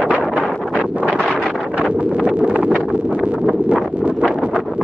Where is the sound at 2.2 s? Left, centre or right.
Right.